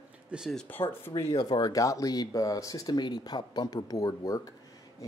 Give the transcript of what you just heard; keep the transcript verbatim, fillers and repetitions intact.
This is part three of our Gottlieb uh, System eighty Pop bumper board work.